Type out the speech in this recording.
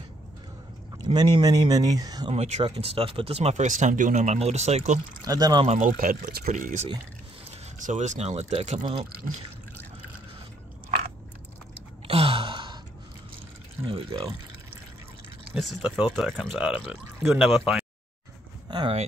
Many, many, many on my truck and stuff, but this is my first time doing it on my motorcycle. I've done it on my moped, but it's pretty easy. So we're just gonna let that come out. There we go. This is the filter that comes out of it. You'll never find. Alright.